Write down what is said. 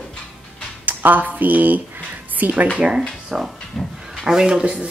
Off the seat right here. So I already know this is